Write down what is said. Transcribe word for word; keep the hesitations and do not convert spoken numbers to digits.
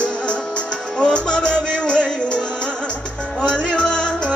Oh, my baby, where you are. Oliver.